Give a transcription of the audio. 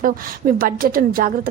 మీ బడ్జెట్ను జాగ్రత్తగా.